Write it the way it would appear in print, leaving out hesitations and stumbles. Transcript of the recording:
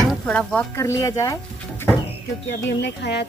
थोड़ा वॉक कर लिया जाए, क्योंकि अभी हमने खाया।